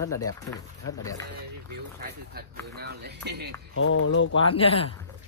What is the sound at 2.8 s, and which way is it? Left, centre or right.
Speech, right.